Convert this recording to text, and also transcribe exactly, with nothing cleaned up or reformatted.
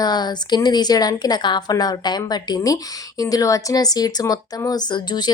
Skin తీసేయడానికి నాకు half an hour time పట్టింది. ఇందులో వచ్చిన సీడ్స్ మొత్తము జ్యూస్.